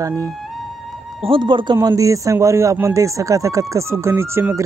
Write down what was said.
रानी। बहुत बड़का मंदिर हे संगवारी हो, आप मन देख सकत ह कतका सुग्घर नीचे में।